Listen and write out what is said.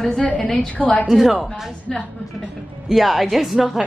Is it NH Collective? No. Madison Avenue. Yeah, I guess not.